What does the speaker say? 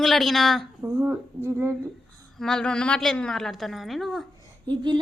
అడిగినా? జిలేబీ. మళ్ళీ రెండు మాటలు ఎందుకు మాట్లాడుతున్నా అని నువ్వు? ఈ పిల్ల.